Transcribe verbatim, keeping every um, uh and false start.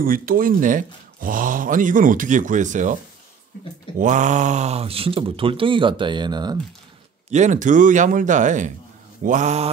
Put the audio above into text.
또 있네. 와, 아니 이건 어떻게 구했어요? 와, 진짜 뭐 돌덩이 같다 얘는. 얘는 더 야물다. 와.